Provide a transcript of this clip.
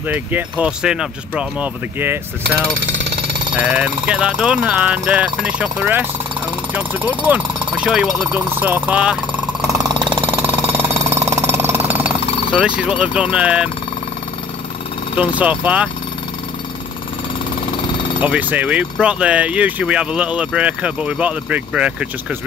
The gate posts in, I've just brought them over the gates themselves. Get that done and finish off the rest, and job's a good one. I'll show you what they've done so far. So this is what they've done so far. Obviously we brought the, usually we have a little breaker, but we bought the big breaker just because